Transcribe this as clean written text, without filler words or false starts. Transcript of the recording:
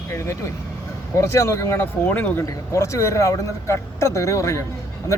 എഴുന്നേറ്റ് പോയി. കുറച്ച് ഞാൻ നോക്കി കാണാൻ ഫോണിൽ നോക്കിക്കൊണ്ടിരിക്കും. കുറച്ച് പേര് അവിടെ നിന്ന് കട്ട തെറി പറയുകയാണ്. എന്നിട്ട്.